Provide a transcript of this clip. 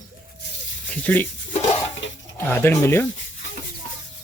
ખીચડી આધણ મિલ્યો.